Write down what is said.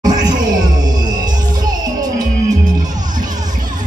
Ellos son.